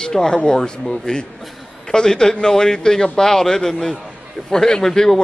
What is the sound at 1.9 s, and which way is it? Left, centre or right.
A man's voice, centre.